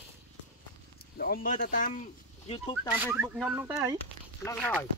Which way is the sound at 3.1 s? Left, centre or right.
Centre.